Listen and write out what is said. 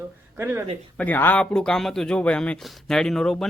કરી લેજે. બાકી આ આપણું કામ હતું. જો ભાઈ, અમે નાયડીનો રો.